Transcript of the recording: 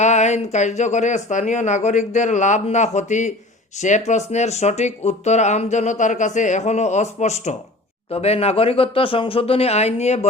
আইন কার্যকরে স্থানীয় নাগরিকদের লাভ না ক্ষতি, সে প্রশ্নের সঠিক উত্তর আমজনতার কাছে এখনও অস্পষ্ট। তবে নাগরিকত্ব সংশোধনী আইন নিয়ে।